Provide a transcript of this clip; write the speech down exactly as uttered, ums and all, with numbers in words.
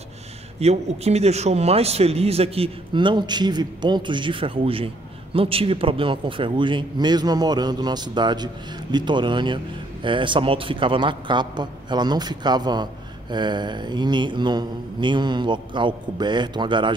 E eu, o que me deixou mais feliz é que não tive pontos de ferrugem, não tive problema com ferrugem, mesmo eu morando numa cidade litorânea. É, essa moto ficava na capa, ela não ficava, é, em num, nenhum local coberto, uma garagem.